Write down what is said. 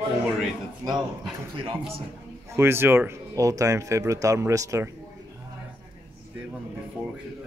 Overrated. No, complete opposite. Who is your all-time favorite arm wrestler? Devon before.